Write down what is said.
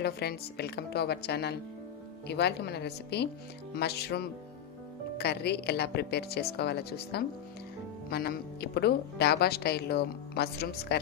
Hello friends, welcome to our channel. ఇవాళ మన recipe mushroom curry ఎలా ప్రిపేర్ చేసుకోవాలో చూస్తాం. మనం ఇప్పుడు డాబా స్టైల్లో మష్రూమ్స్ కర్రీ.